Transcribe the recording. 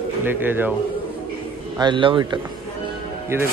लेके जाओ। I love it. ये देखो।